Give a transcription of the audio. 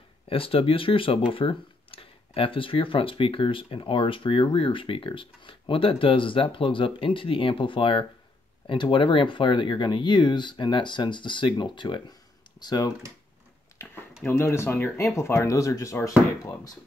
SW is for your subwoofer, F is for your front speakers, and R is for your rear speakers. What that does is that plugs up into the amplifier, into whatever amplifier that you're going to use, and that sends the signal to it. So you'll notice on your amplifier, and those are just RCA plugs.